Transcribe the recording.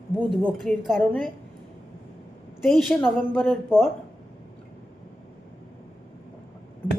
বুধ বক্রির কারণে 23শে নভেম্বরের পর।